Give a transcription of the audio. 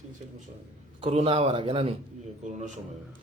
3-4 বছর আগে। Corona hour আগে না নি? করোনার সময়।